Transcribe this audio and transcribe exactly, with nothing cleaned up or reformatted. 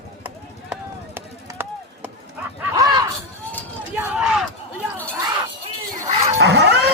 ఆహా!